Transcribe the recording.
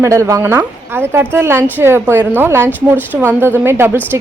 Medal வாங்கினான். அதுக்கடுத்து lunch போயிருந்தோம். லஞ்ச் முடிச்சுட்டு வந்ததுமே டபுள் ஸ்டிக்.